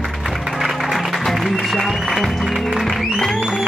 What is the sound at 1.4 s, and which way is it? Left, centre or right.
Music, centre.